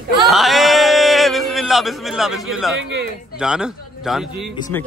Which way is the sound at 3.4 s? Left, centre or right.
Centre.